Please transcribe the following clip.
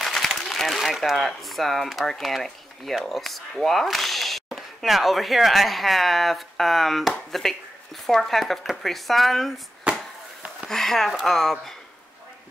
And I got some organic yellow squash. Now over here I have the big 4-pack of Capri Suns. I have a